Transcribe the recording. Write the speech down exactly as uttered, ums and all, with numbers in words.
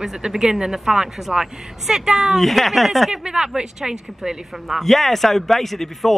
Was at the beginning, and the phalanx was like, sit down, yeah. give me this, give me that, but it's changed completely from that. Yeah, so basically before